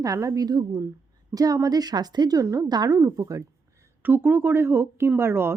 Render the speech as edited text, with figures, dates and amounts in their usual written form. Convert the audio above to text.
নানাবিধ গুণ, যা আমাদের স্বাস্থ্যের জন্য দারুণ উপকারী। টুকরো করে হোক কিংবা রস।